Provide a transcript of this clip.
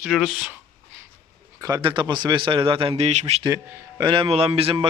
Değiştiriyoruz. Kartel tapası vesaire zaten değişmişti. Önemli olan bizim.